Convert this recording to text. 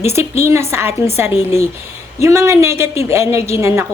Disiplina sa ating sarili. Yung mga negative energy na